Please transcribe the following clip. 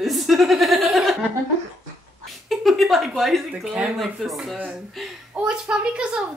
Like, why is it glowing like the sun? Oh, it's probably because of